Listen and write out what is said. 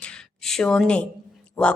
शिवमने.